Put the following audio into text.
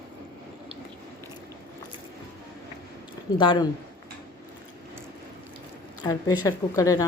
দারুণ। আর প্রেশার কুকারে।